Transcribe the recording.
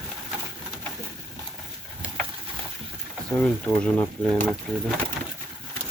Це він теж на плем'я піде.